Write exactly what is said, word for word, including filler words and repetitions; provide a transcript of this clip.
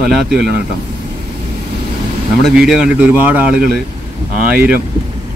സ്വലാത്ത് ചൊല്ലണം കേട്ടോ. നമ്മുടെ വീഡിയോ കണ്ടിട്ട് ഒരുപാട് ആളുകൾ ആയിരം.